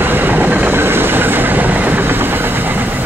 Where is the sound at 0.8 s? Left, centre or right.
Right.